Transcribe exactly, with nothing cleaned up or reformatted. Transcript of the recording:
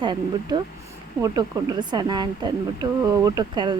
ಅಂದ್ಬಿಟ್ಟು ಊಟಕ್ಕೆ ಕುಂಡ್ರಿಸೋಣ ಅಂತ ಅಂದ್ಬಿಟ್ಟು ಊಟಕ್ಕೆ ಕರೆದೆ.